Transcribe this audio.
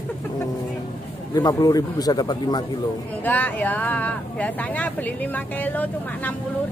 50.000 bisa dapat 5 kilo? Enggak ya, biasanya beli 5 kilo cuma 60.